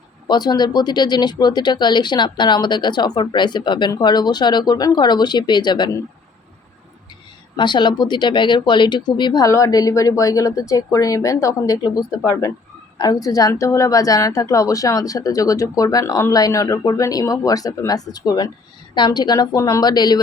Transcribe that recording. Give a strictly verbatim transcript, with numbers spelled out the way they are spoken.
পছন্দের প্রতিটা জিনিস, প্রতিটা কালেকশন আপনারা আমাদের কাছে অফার প্রাইসে পাবেন। ঘরে বসে অর্ডার করবেন, ঘরে বসেই পেয়ে যাবেন। মাশাআল্লাহ, প্রতিটা ব্যাগের কোয়ালিটি খুবই ভালো। আর ডেলিভারি বয় গেলে তো চেক করে নেবেন, তখন দেখলে বুঝতে পারবেন। আর কিছু জানতে হলে বা জানার থাকলে অবশ্যই আমাদের সাথে যোগাযোগ করবেন, অনলাইনে অর্ডার করবেন, ইমো হোয়াটসঅ্যাপে মেসেজ করবেন। নাম, ঠিকানা, phone number, delivery.